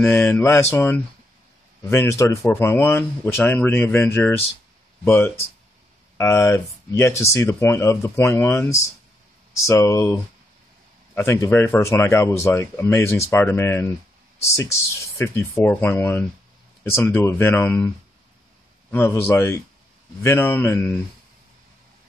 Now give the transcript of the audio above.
And then last one, Avengers 34.1, which I am reading Avengers, but I've yet to see the point of the point ones. So I think the very first one I got was like Amazing Spider-Man 654.1. It's something to do with Venom. I don't know if it was like Venom and